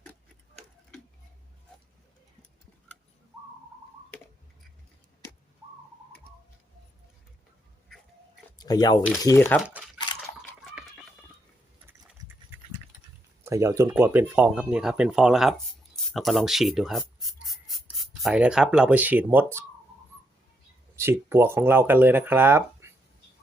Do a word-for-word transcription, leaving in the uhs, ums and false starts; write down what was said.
เขย่าอีกทีครับ เขย่าจนกว่าเป็นฟองครับนี่ครับ เป็นฟองแล้วครับเราก็ลองฉีดดูครับ ไปเลยครับ เราไปฉีดมด ฉีดปลวกของเรากันเลยนะครับ